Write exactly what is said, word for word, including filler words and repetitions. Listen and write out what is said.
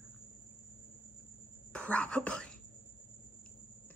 Probably.